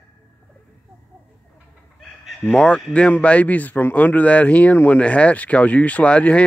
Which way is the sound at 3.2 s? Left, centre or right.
Left.